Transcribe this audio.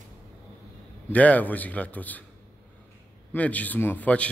De-aia vă zic la toți. Mergeți, mă, faceți.